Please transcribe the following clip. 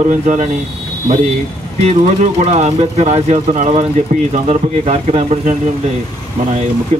గౌరవించాలని, మరి ప్రతిరోజు కూడా అంబేద్కర్ ఆశయాలతో నడవాలని చెప్పి ఈ సందర్భంగా ఈ కార్యక్రమం మన ముఖ్య.